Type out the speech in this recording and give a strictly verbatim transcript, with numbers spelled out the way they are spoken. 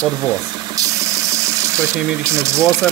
Pod włos. Wcześniej mieliśmy z włosem.